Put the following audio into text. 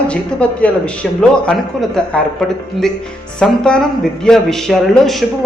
జీతభత్యాల విషయంలో అనుకూలత ఏర్పడుతుంది. సంతానం, విద్యా విషయాలలో శుభ.